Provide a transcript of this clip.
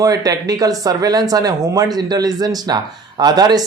Technical surveillance અને human ઇન્ટેલિજન્સના આધારે.